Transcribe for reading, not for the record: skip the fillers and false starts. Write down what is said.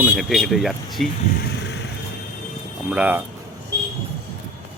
হেঁটে হেঁটে যাচ্ছি আমরা।